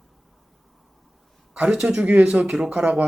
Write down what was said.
가르쳐 주기 위해서 기록하라고.